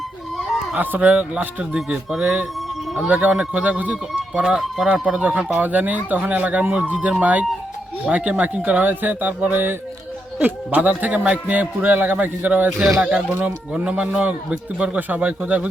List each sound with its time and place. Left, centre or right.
0.8 s a man's voice: right
4.5 s speech: centre
5.2 s a man's voice: right
13.0 s a man's voice: centre